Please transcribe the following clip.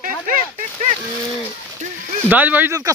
दाजीबा इज्जत.